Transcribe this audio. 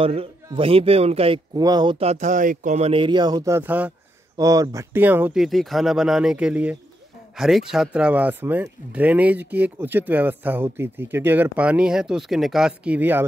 और वहीं पे उनका एक कुआं होता था, एक कॉमन एरिया होता था और भट्टियां होती थी खाना बनाने के लिए। हर एक छात्रावास में ड्रेनेज की एक उचित व्यवस्था होती थी, क्योंकि अगर पानी है तो उसके निकास की भी।